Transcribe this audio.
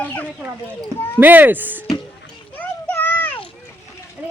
Miss.